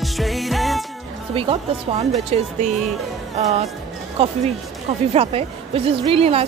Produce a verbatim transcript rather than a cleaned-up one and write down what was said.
Straight into So we got this one, which is the uh, coffee coffee frappe, which is really nice.